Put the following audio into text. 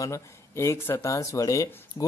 એક શતાંશ વડે.